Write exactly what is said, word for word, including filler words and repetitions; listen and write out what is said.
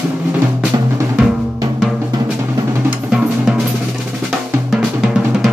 (no speech)